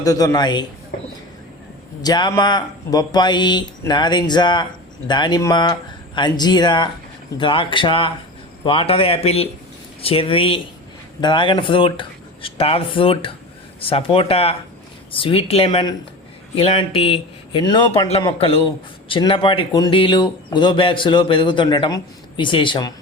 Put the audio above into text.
అందుతున్నాయి. జామ, బొప్పాయి, నారింజ, దానిమ్మ, అంజీరా, ద్రాక్ష, water apple, cherry, dragon fruit, star fruit, sapota, sweet lemon ఇలాంటి ఎన్నో పండ్ల మొక్కలు చిన్నపాటి కుండీలు, గ్రో బ్యాగ్స్లో పెరుగుతుండటం విశేషం.